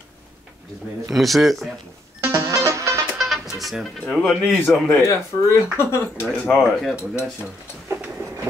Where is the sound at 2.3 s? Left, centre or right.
Right.